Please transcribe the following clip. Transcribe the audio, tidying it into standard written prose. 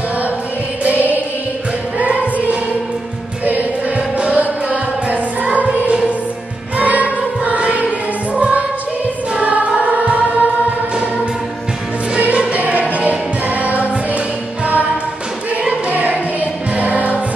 Lovely Lady Liberty, with her book of recipes and the finest one she's got. The Great American Melting Pot, Great American Melting.